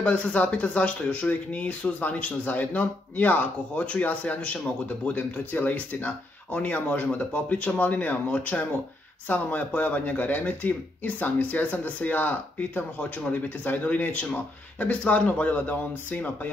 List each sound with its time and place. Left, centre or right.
0.0 s speech: left